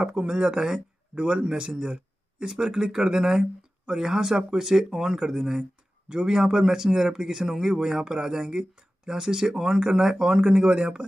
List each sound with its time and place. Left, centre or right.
0.0 s speech: right
0.4 s speech: centre
1.1 s a man's voice: right
2.5 s speech: centre
5.6 s speech: right